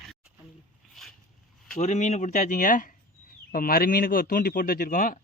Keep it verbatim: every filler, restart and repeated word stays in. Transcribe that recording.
ஒரு மீன் பிடிச்சாச்சுங்க. இப்போ மறு மீனுக்கு ஒரு தூண்டி போட்டு வச்சுருக்கோம்.